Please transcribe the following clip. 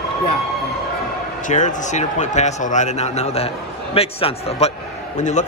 Yeah. Jared's a Cedar Point pass holder. I did not know that. Makes sense, though. But when you look